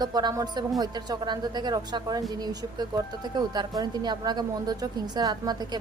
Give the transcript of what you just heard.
পরামর্শ এবং হত্যার চক্রান্ত থেকে রক্ষা করেন, যিনি ইউসুফকে গর্ত থেকে উদ্ধার করেন, তিনি আপনাকে মন্দ চোখ, হিংসার আত্মা থেকে।